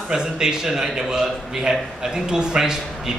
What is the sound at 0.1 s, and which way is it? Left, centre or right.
Speech, centre.